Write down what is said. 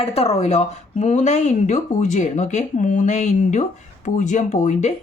അടുത്ത റോയിലോ 3 ഇൻറ്റു 0 എഴുതും. Okay, 3 into 0.